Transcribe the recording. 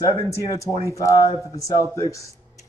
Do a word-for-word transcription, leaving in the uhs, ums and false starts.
seventeen of twenty-five for the Celtics.